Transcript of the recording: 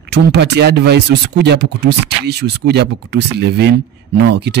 Tumpatie advice, usikuja hapo kutusi Trish, usikuja hapo kutusi Levin. No, kitu.